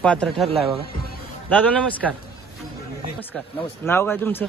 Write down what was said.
पात्र ठरलाय बघा. दादा नमस्कार. नमस्कार. नमस्कार. नाव काय तुमचं?